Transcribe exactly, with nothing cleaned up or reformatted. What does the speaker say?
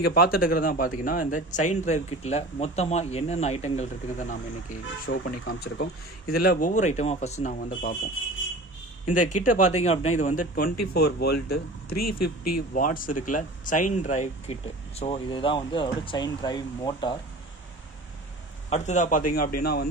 நீங்கள் பார்த்துட்டு இருக்கிறது தான் பார்த்தீங்கன்னா இந்த செயின் டிரைவ் கிட்டில் மொத்தமாக என்னென்ன ஐட்டங்கள் இருக்குங்கிறத நாம் இன்றைக்கி ஷோ பண்ணி காமிச்சிருக்கோம். இதில் ஒவ்வொரு ஐட்டமாக ஃபஸ்ட்டு நாம் வந்து பார்ப்போம். இந்த கிட்டை பார்த்தீங்க அப்படின்னா இது வந்து twenty four volt three fifty watts இருக்குல்ல செயின் டிரைவ் கிட்டு. ஸோ இதுதான் வந்து அதோட chain drive motor. அடுத்ததாக பார்த்தீங்க அப்படின்னா வந்து.